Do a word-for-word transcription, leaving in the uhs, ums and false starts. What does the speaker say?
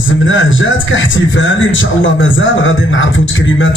زمناه جات كاحتفال، ان شاء الله مازال غادي نعرفوا تكريمات.